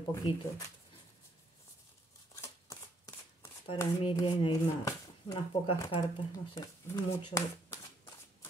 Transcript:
Poquito. Para Emilia y Neymar. Unas pocas cartas, no sé, mucho.